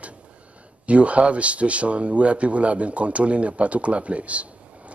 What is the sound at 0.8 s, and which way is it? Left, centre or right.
Speech, right.